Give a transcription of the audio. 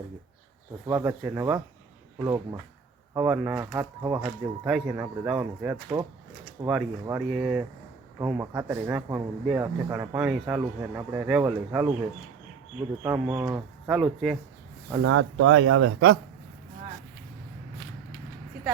તો સ્વાગત છે નવા બ્લોગમાં. સવારના 7, 7:15 જેવું થાય છે ને આપણે જવાનું છે આજ તો વાડીએ. વાડીએ ઘઉંમાં ખાતરે નાખવાનું, બે ઠેકાણે પાણી ચાલુ છે ને આપણે રેવલે ચાલુ છે, બધું કામ ચાલુ જ છે. અને આજ તો આ આવે કા. હા.